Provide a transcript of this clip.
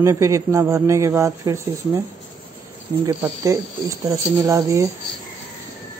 हमने फिर इतना भरने के बाद फिर से इसमें नीम के पत्ते इस तरह से मिला दिए।